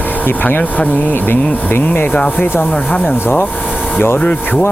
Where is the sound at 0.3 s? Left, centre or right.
Left.